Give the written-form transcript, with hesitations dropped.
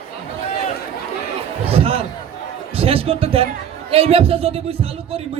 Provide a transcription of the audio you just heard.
Sir, শেষ করতে দেন। এই ব্যবসা যদি মুই চালু করি, মুই।